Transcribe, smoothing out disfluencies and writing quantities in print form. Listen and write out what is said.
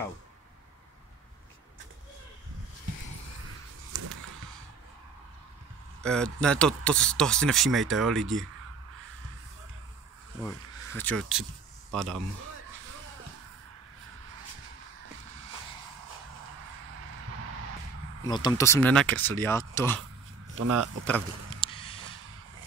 Ne, to si nevšímejte, jo, lidi. Oj, čo padám. No tam to jsem nenakreslil, já to ne, opravdu.